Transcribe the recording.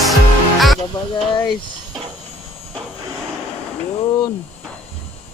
Baba guys. Yun.